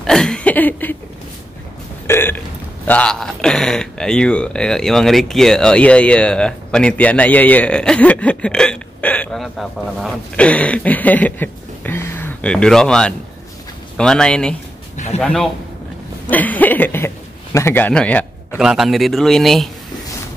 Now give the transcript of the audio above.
Ah, ayo, Imang Riki ya. Oh iya, panitiana iya. Kurang tak apa naon. Durrahman. Kemana ini? Nagano. Nagano ya. Perkenalkan diri dulu ini.